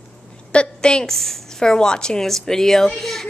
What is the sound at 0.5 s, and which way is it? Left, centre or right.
Speech, left.